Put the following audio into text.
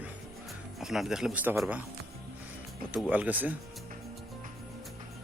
আপনারা দেখলে বুঝতে পারবা অত গোয়াল গেছে।